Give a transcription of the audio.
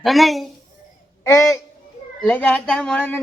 તો નહીં એ લઈ જા તારા મોણાને.